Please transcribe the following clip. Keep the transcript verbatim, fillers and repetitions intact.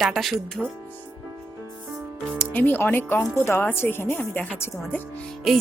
ডাঁটা শুদ্ধ। এমনি অনেক অঙ্ক দেওয়া আছে এখানে, আমি দেখাচ্ছি তোমাদের। এই।